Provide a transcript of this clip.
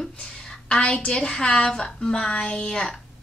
I did have my